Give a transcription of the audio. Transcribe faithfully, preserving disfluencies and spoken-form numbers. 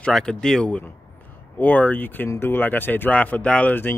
Strike a deal with them. Or you can do, like I said, drive for dollars. Then